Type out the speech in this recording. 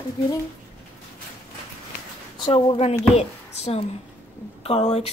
We're getting. So we're gonna get some garlic.